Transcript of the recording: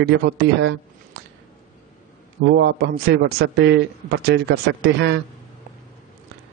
PDF होती है, वो आप हमसे व्हाट्सएप पे परचेज कर सकते हैं।